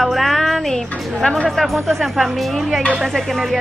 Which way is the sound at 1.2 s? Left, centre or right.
Left.